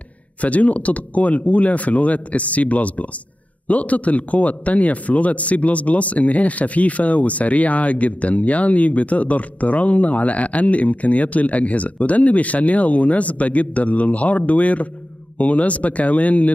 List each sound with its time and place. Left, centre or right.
0.4 s speech: left